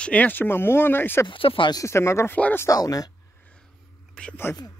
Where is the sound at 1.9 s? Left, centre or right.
Left.